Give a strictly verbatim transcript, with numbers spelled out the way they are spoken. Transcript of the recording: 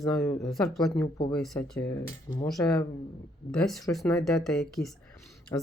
Знаю, зарплатню повисять, е, може, десь щось знайдете, якісь.